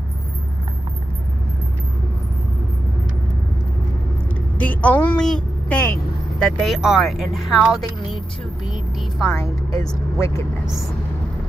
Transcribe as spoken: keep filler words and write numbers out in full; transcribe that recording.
The only thing that they are and how they need to be defined is wickedness.